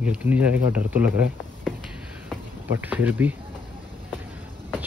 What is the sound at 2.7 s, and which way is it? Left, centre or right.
Speech, centre.